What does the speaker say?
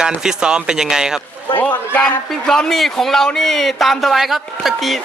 การฟิตซ้อมเป็นยังไงครับ โอ้การฟิตซ้อมนี่ของเรานี่ตามสบายครับสตี